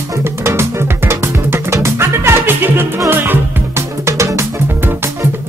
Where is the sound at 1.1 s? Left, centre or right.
Right.